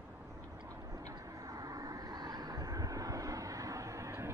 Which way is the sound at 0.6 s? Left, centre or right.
Right.